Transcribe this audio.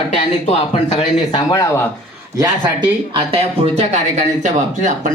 वाटते आणि तो आपण सगळ्यांनी सांभाळावा यासाठी आता या पुढच्या कार्यकारिणीच्या बाबतीत आपण.